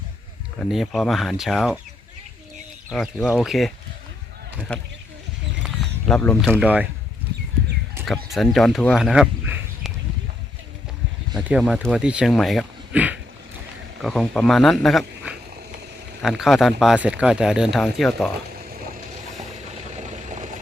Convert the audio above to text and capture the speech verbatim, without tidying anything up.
วันนี้พอมาอาหารเช้า ก็ถือว่าโอเคนะครับ รับลมชมดอย กับสัญจรทัวร์นะครับ มาเที่ยวมาทัวร์ที่เชียงใหม่ครับ ก็คงประมาณนั้นนะครับ ทานข้าวทานปลาเสร็จก็จะเดินทางเที่ยวต่อ